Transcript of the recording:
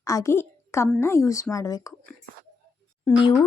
ಆಗಿ ಕಮ್ನ ಯೂಸ್ ಮಾಡಬೇಕು. ನೀವು.